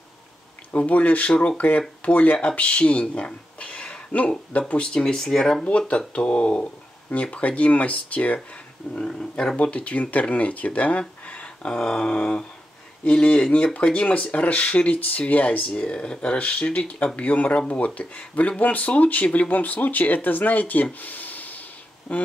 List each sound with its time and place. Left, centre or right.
0.7 s speech: left
8.9 s speech: centre
9.6 s speech: left
22.1 s speech: centre